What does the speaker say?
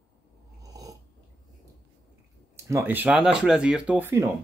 Na, és ráadásul ez írtó finom.